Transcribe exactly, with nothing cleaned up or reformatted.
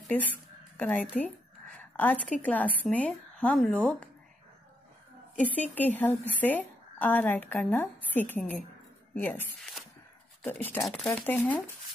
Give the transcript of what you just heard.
Practice कराई थी। आज की क्लास में हम लोग इसी की हेल्प से are right करना सीखेंगे। यस, तो स्टार्ट करते हैं।